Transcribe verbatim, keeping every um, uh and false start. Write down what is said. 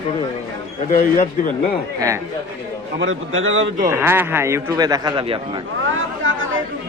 এটা ইয়ার দিবেন না? হ্যাঁ। আমার দেখা যাবে তো? হ্যাঁ হ্যাঁ, ইউটিউবে দেখা যাবে আপনার।